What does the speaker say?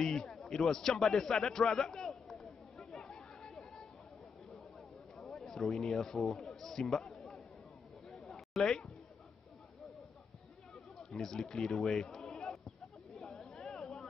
It was Kyambadde Sadat rather. Throw in here for Simba. Play. And easily cleared away.